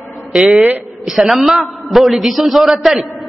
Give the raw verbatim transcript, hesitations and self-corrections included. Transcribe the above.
Ee, isan amma boolidii sun soorattani.